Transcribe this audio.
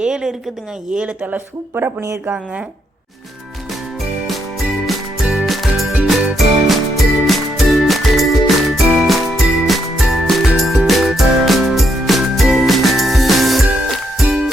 7 இருக்குதுங்க. 7 தலை சூப்பராக பண்ணியிருக்காங்க.